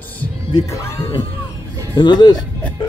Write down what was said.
¿Entendés?